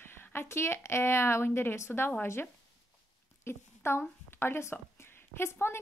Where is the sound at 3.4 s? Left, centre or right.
Left.